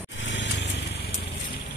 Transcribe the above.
(no speech)